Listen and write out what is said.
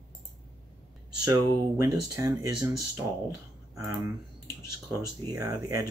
So Windows 10 is installed. I'll just close the Edge.